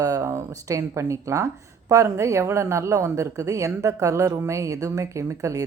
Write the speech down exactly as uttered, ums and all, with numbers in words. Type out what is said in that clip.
Stain பண்ணிக்கலாம். பாருங்கள், எவ்வளோ நல்லா வந்திருக்குது. எந்த கலருமே எதுவுமே கெமிக்கல்.